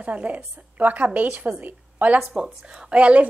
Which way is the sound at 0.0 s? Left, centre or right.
Right.